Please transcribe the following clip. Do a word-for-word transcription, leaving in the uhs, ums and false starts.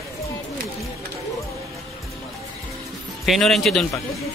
फेनोऱ्यांचे दोन पाकिट.